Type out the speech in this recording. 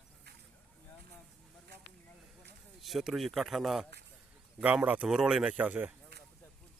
શેત્રુજી કાંઠાના ગામડા ધમરોળી નાખ્યા છે.